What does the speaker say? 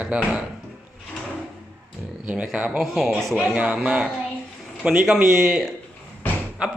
ด้านล่าง เห็นไหมครับ โอ้โห สวยงามมาก วันนี้ก็มี อัป